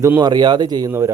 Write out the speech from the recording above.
ഇതൊന്നും അറിയാതെ ചെയ്യുന്നവരാണ്.